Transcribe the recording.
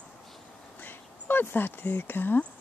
What's that, Luca?